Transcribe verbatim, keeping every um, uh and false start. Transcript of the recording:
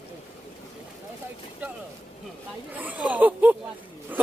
Saya tok lho. Lah iki kan kuat.